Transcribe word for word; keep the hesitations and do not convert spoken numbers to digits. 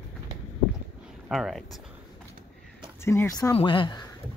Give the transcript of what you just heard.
All right. It's in here somewhere.